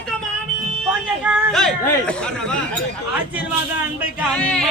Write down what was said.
ஆசீர்வாதம் அன்பை காமி.